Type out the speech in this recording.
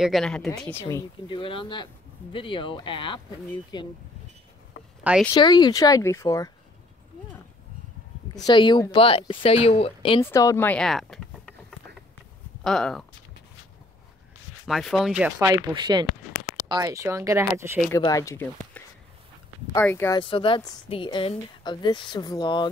You're gonna have to teach me. You can do it on that video app, and you can. Are you sure you tried before? Yeah. So you installed my app. Uh-oh. My phone's at 5%. Alright, so I'm gonna have to say goodbye to you. Alright guys, so that's the end of this vlog.